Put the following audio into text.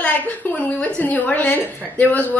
Like when we went to New Orleans, there was